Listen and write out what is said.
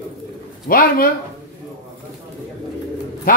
Var mı?